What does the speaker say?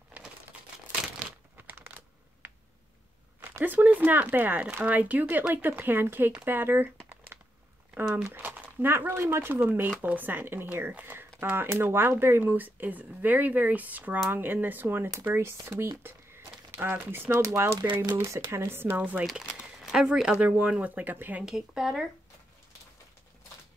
This one is not bad. I do get like the pancake batter. Not really much of a maple scent in here. And the Wildberry Mousse is very, very strong in this one. It's very sweet. If you smelled Wildberry Mousse, it kind of smells like every other one with like a pancake batter.